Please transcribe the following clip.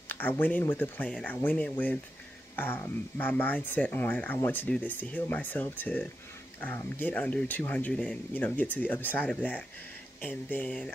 I went in with a plan. I went in with my mindset on, I want to do this to heal myself, to get under 200 and, you know, get to the other side of that. And then